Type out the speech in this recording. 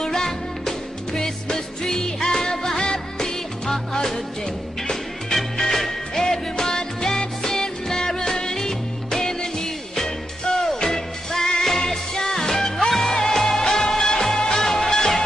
Around Christmas tree, have a happy holiday. Everyone dancing merrily in the new old-fashioned way.